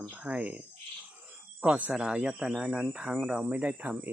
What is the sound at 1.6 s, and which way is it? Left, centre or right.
Speech, centre.